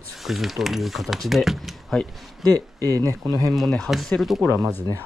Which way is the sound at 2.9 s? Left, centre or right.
Right.